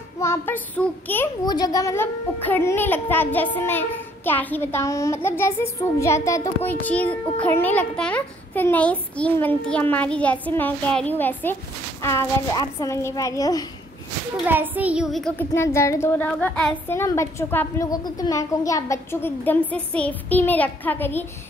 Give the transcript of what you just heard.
वहाँ पर सूख के वो जगह मतलब उखड़ने लगता है। जैसे मैं क्या ही बताऊँ, मतलब जैसे सूख जाता है तो कोई चीज़ उखड़ने लगता है ना, फिर नई स्किन बनती है हमारी, जैसे मैं कह रही हूँ वैसे, अगर आप समझ नहीं पा रही हो तो वैसे यूवी को कितना दर्द हो रहा होगा। ऐसे ना बच्चों को, आप लोगों को तो मैं कहूँगी आप बच्चों को एकदम से सेफ्टी में रखा करिए।